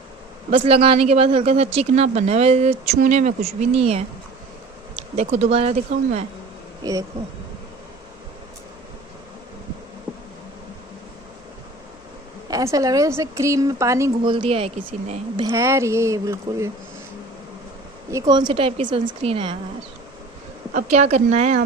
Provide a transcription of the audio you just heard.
बस लगाने के बाद हल्का सा चिकनापन है, छूने में कुछ भी नहीं है। देखो दोबारा दिखाऊँ मैं, ये देखो ऐसा लग रहा है जैसे क्रीम में पानी घोल दिया है किसी ने, बह रही है ये बिल्कुल। ये कौन से टाइप की सनस्क्रीन है यार। अब क्या करना है?